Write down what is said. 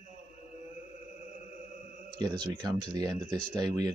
Yet as we come to the end of this day, we are